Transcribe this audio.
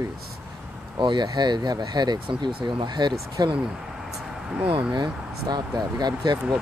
Or your head, you have a headache. Some people say, oh, my head is killing me. Come on, man. Stop that. We got to be careful what